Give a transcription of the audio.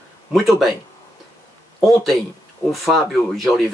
Muito bem. Ontem, o Fábio de Oliveira.